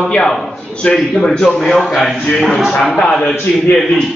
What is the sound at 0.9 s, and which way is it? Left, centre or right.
Speech, centre.